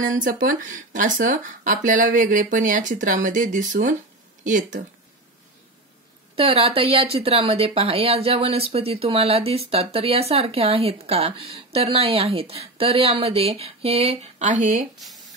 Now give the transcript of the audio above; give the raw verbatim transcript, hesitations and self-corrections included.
पानांचं पण असं आपल्याला वेगळेपण या चित्रामध्ये दिसून येतं. तर आता या चित्रामध्ये पहा, या ज्या वनस्पती तुम्हाला दिसतात तर या सारख्या आहेत का, तर नाही आहेत. तर यामध्ये हे आहे.